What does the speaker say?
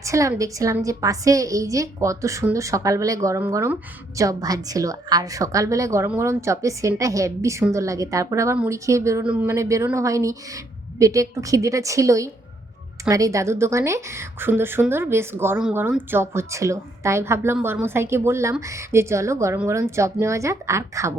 দেখছিলাম যে পাশে এই যে কত সুন্দর সকালবেলায় গরম গরম চপ ভাজছিল। আর সকালবেলায় গরম গরম চপের সেন্টটা হেব্বি সুন্দর লাগে। তারপর আবার মুড়ি খেয়ে বেরোনো হয়নি, পেটে একটু খিদেটা ছিলই। আর এই দাদুর দোকানে সুন্দর সুন্দর বেশ গরম গরম চপ হচ্ছিলো, তাই ভাবলাম বরমশাইকে বললাম যে চলো গরম গরম চপ নেওয়া যাক আর খাবো।